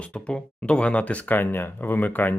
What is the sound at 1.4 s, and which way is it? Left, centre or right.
Speech, left.